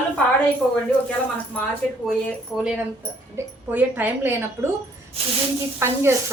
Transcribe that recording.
పాడైపోవండి. ఒకవేళ మనకు మార్కెట్ పోలేనంత, అంటే పోయే టైం లేనప్పుడు దీనికి పని చేస్తాయి.